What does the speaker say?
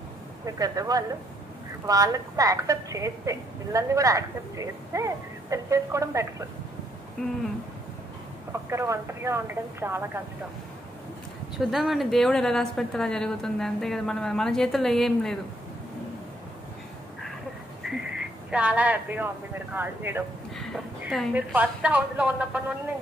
మీరు పెద్దవాళ్ళు, వాళ్ళకి కూడా యాక్సెప్ట్ చేస్తే, పిల్లల్ని కూడా యాక్సెప్ట్ చేస్తే పెళ్లి చేసుకోవడం బెటర్. ఒక్కరు ఒంటరిగా ఉండడం చాలా కష్టం. చూద్దామండి, దేవుడు ఎలా రాసి పెడితే అలా జరుగుతుంది, అంతే కదా. మన చేతుల్లో ఏం లేదు. చాలా హ్యాపీగా ఉంది మీరు కాల్ చేయడం. మీరు ఫస్ట్ హౌస్ లో ఉన్నప్పటి నుండి నేను.